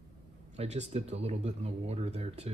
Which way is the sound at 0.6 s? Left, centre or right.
Right.